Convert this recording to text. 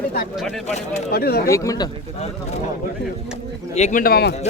एक मिनिट, एक मिनिट मामा.